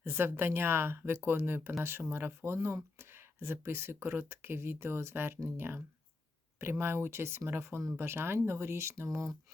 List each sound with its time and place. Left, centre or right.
0.0 s speech: right
9.0 s speech: right